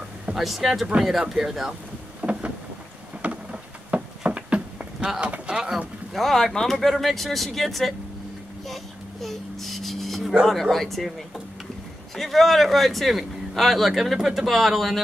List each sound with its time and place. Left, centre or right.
0.3 s speech: centre
2.2 s boat: right
3.2 s a sound: centre
6.1 s a man's voice: centre
9.2 s a sound: centre
10.4 s a man's voice: centre